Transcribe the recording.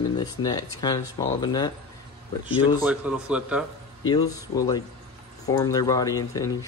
In this net, it's kind of small of a net, but just a quick little flip though. Eels will like form their body into any